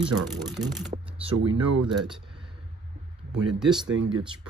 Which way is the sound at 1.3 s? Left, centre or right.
Right.